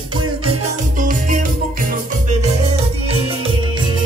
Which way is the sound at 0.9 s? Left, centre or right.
Right.